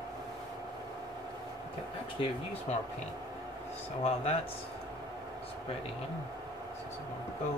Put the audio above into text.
I could actually have used more paint. So while that's spreading, so we'll go.